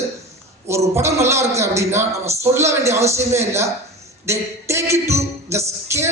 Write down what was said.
ஒரு படம் நல்லா இருக்கு அப்படின்னா நம்ம சொல்ல வேண்டிய அவசியமே இல்லை. They take it to the scale.